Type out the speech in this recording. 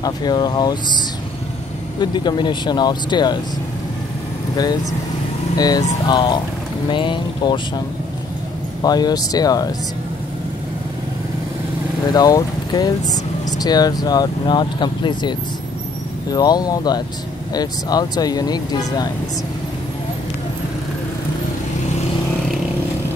Of your house with the combination of stairs. Grills is a main portion for your stairs. Without grills, stairs are not completed. You all know that. It's also unique designs.